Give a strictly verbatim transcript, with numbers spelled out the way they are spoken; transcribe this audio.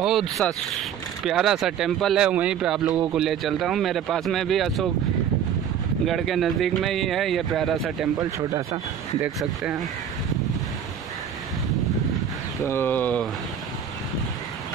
बहुत सा प्यारा सा टेम्पल है, वहीं पे आप लोगों को ले चलता हूँ। मेरे पास में भी अशोकगढ़ के नज़दीक में ही है ये प्यारा सा टेम्पल, छोटा सा, देख सकते हैं। तो।